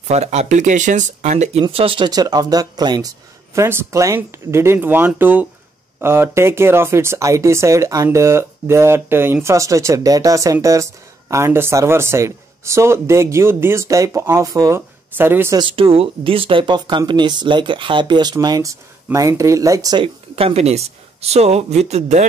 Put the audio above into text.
For applications and infrastructure of the clients. Friends, client didn't want to take care of its IT side and that infrastructure, data centers and server side. So they give these type of services to these type of companies like Happiest Minds, Mindtree, like companies. So with that